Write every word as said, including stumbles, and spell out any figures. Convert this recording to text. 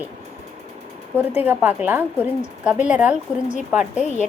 பொறுத்துக பார்க்கலாம். குறிஞ்சி கபிலரால் குறிஞ்சி பாட்டு.